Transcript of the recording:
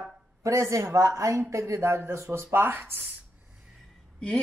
Preservar a integridade das suas partes. E